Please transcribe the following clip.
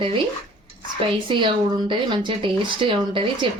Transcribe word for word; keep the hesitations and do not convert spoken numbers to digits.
స్పైసీగా కూడా ఉంటుంది, మంచిగా టేస్ట్గా ఉంటుంది. చపాతీ.